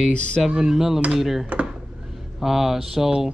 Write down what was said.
A 7 millimeter. So